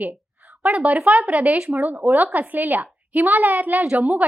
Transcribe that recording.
पण बर्फाळ प्रदेश म्हणून ओळख असलेल्या हिमालयातल्या जम्मू.